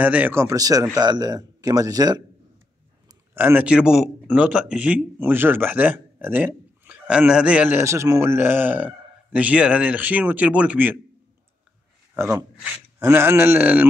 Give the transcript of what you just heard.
هذايا compresseur نتاع ال climatiseur، عندنا تيربو لوطا يجي والجوج بحذاه. هذايا عندنا هذايا شو اسمه ال GR هذا الخشين والتيربو الكبير هذا. هنا عندنا.